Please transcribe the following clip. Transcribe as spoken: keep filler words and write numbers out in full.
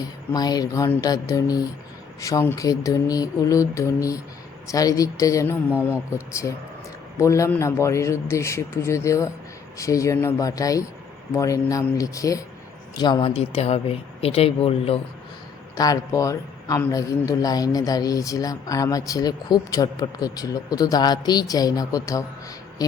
মায়ের ঘণ্টার ধ্বনি, শঙ্খের ধ্বনি, উলুর ধ্বনি, চারিদিকটা যেন ম ম করছে। বললাম না বরের উদ্দেশ্যে পুজো দেওয়া, সেই জন্য বাটাই বরের নাম লিখে জমা দিতে হবে, এটাই বলল। তারপর আমরা কিন্তু লাইনে দাঁড়িয়েছিলাম, আর আমার ছেলে খুব ছটফট করছিল, ও তো দাঁড়াতেই চায় না কোথাও।